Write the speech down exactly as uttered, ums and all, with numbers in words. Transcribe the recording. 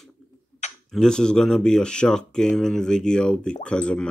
This is gonna be a Shark Gaming video because of my